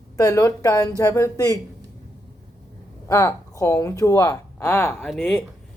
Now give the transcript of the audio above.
แต่ลดการใช้พลาสติก อ่ะของชัวร์อันนี้